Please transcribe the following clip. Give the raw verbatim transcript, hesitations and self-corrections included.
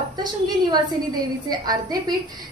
सप्तशृंगी निवासिनी देवीचे अर्धे पीठ.